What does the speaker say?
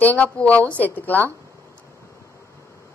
தேங்காய் பூவாகவும் சேர்த்துக்கலாம்.